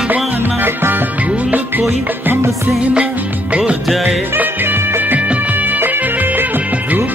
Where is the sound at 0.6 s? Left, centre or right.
Right.